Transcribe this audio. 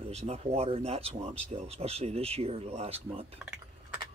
There's enough water in that swamp still, especially this year, the last month.